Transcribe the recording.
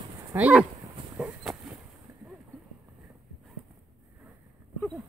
Hi.